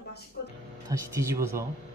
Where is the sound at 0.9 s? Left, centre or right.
Centre.